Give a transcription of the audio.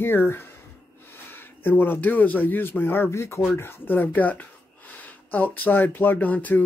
Here, and what I'll do is I use my RV cord that I've got outside plugged onto.